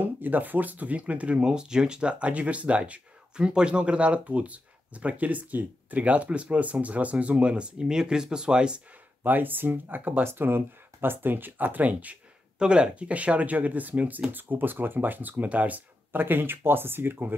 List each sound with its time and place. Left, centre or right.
0.0 s speech: right
1.4 s speech: centre; by 3.0 s right
3.3 s speech: right
9.2 s speech: right
10.2 s speech: right
12.5 s speech: right
15.4 s speech: right
16.1 s speech: right